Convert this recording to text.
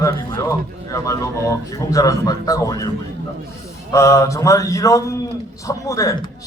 사람이고요. 그야말로 뭐 귀공자라는 말이 딱 어울리는 분입니다. 아, 정말 이런 첫 무대.